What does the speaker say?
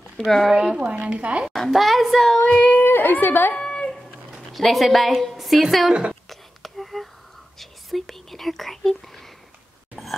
Girl. Where are you born, 95? Bye, Zoe. I say bye. Should I say bye? See you soon. Good girl. She's sleeping in her crate.